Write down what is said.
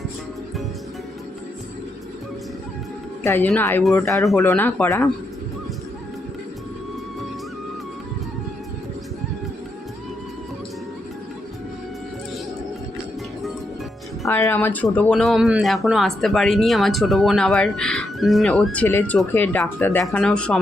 তাই জন্য আইবুড়োটা আর হলো না করা। আর আমার ছোটো বোনও এখনও আসতে পারিনি। আমার ছোটো বোন আবার ওর ছেলের চোখে ডাক্তার দেখানোর সময়।